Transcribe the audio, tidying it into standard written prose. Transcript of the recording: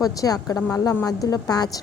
వచ్చి అక్కడ మళ్ళీ మధ్యలో ప్యాచ్.